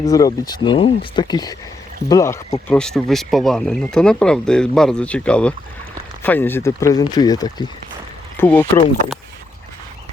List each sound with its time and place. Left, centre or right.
0.0 s speech: centre